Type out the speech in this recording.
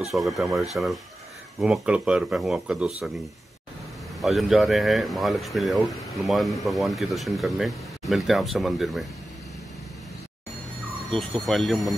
स्वागत है हमारे चैनल घुमक्कड़ पर। मैं हूं आपका दोस्त सनी। आज हम जा रहे हैं महालक्ष्मी लेआउट हनुमान भगवान के दर्शन करने। मिलते हैं आपसे मंदिर में। दोस्तों फाइनली हम